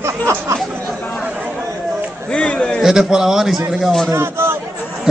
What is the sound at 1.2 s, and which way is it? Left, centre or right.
Chatter, right.